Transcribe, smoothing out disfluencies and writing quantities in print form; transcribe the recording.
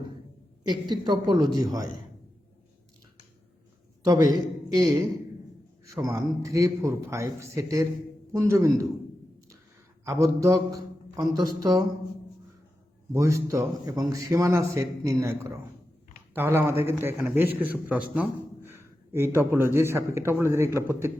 একটি টপোলজি হয়, তবে এ সমান 3 4 5 সেটের পুঞ্জবিন্দু, আবদ্ধক, অন্তঃস্থ, বহিস্থ এবং সীমানা সেট নির্ণয় করো। তাহলে আমাদের কিন্তু এখানে বেশ কিছু প্রশ্ন এই টপোলজির সাপেক্ষে, টপোলজির এগুলো প্রত্যেক।